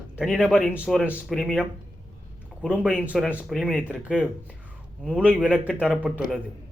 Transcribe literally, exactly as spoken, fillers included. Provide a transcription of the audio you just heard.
தனிநபர் insurance premium, குடும்ப insurance பிரீமியத்திற்கு முழு விலக்கு தரப்பட்டுள்ளது.